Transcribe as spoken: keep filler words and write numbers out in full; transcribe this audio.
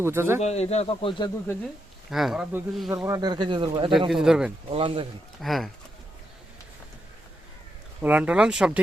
চাচা? এটা তো কইছে দুই কেজি। হ্যাঁ, ওরা দুই কেজি ধরবো না, দেড় কেজি ধরবো। দেড় কেজি ধরবেন। ওলান দেখেন। হ্যাঁ, ওলান টোলান সব ঠিক।